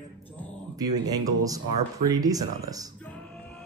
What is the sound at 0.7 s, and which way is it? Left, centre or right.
Speech, centre.